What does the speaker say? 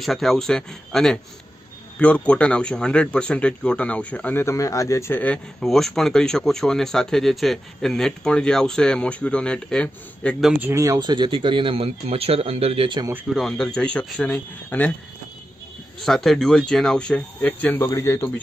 સાથે આવશે અને પ્યોર કોટન આવશે, 100% કોટન આવશે. અને તમે આ જે છે એ વોશ પણ કરી શકો છો. અને સાથે જે છે એ નેટ પણ જે આવશે, મોસ્ક્યુટો નેટ, એ એકદમ ઝીણી આવશે, જેથી કરીને મચ્છર અંદર જે છે, મોસ્ક્યુટો અંદર જઈ શકશે નહીં. અને સાથે ડ્યુઅલ ચેન આવશે, એક ચેન બગડી જાય તો બીજી.